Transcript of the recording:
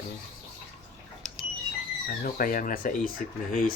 Ano kayang nasa isip ni Hazel?